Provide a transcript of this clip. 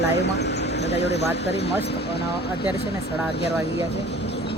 લાઈવમાં બધા જોડે વાત કરી મસ્ત. અને અત્યારે છે ને 11:30 વાગી ગયા છે.